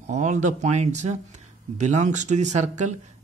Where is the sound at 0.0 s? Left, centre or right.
Right.